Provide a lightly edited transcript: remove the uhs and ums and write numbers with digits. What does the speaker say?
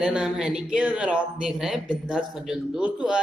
मेरा नाम है अनिकेत और आप देख रहे हैं बिंदास फनजोन। दोस्तों।